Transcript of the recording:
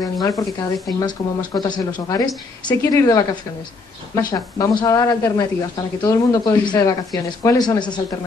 Animal, porque cada vez hay más como mascotas en los hogares, se quiere ir de vacaciones. Masha, vamos a dar alternativas para que todo el mundo pueda irse de vacaciones. ¿Cuáles son esas alternativas?